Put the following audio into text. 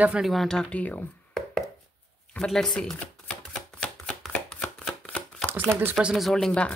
Definitely want to talk to you. But let's see. It's like this person is holding back.